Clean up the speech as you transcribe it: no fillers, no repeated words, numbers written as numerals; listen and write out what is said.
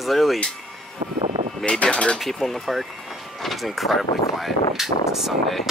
There's literally maybe 100 people in the park. It's incredibly quiet. It's a Sunday.